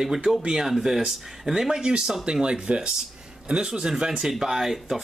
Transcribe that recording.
They would go beyond this, and they might use something like this. And this was invented by the